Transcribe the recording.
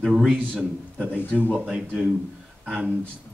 The reason that they do what they do, and